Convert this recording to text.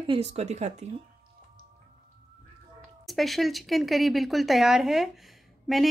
फिर इसको दिखाती हूँ। Special chicken curry बिल्कुल तैयार है। मैंने